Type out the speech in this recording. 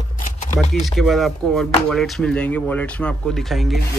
बाकी इसके बाद आपको और भी वॉलेट्स मिल जाएंगे, वॉलेट्स में आपको दिखाएंगे।